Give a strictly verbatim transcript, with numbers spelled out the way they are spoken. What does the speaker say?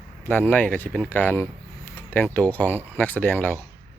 ด้านในก็จะเป็นการ แต่งตัวของนักแสดงเรา